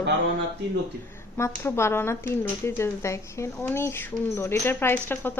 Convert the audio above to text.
12 আনা 3 রতি। মাত্র 12 আনা 3 রতি। জাস্ট দেখেন অনেক সুন্দর। এটার প্রাইসটা কত?